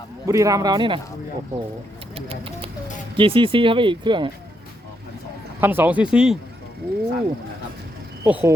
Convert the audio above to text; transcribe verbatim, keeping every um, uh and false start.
บุรีรัมย์เรานี่นะโอ้โห กี่ซีซีครับพี่เครื่อง พันสองซีซีโอ้ โอ้โห